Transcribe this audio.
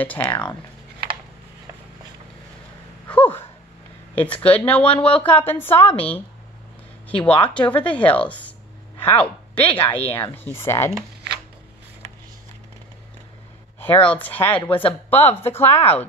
The town. Whew! It's good no one woke up and saw me. He walked over the hills. How big I am, he said. Harold's head was above the clouds.